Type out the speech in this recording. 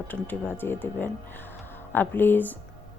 বাটনটি বাজিয়ে দেবেন। আর প্লিজ।